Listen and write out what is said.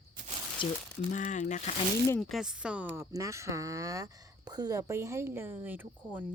เยอะมากนะคะ อันนี้หนึ่งกระสอบนะคะ เผื่อไปให้เลยทุกคน